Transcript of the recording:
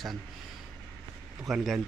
Bukan ganti.